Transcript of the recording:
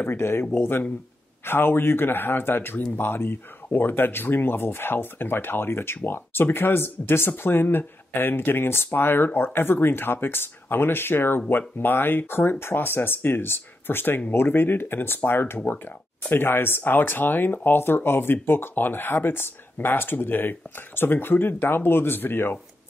Every day, well then how are you going to have that dream body or that dream level of health and vitality that you want? So because discipline and getting inspired are evergreen topics, I'm going to share what my current process is for staying motivated and inspired to work out. Hey guys, Alex Heyne, author of the book on habits, Master the Day. So I've included down below this video